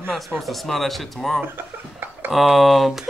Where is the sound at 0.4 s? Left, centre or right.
Centre.